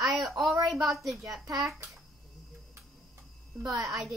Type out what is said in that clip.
I already bought the jetpack, but I did.